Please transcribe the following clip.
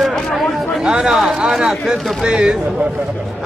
Anna, center, please.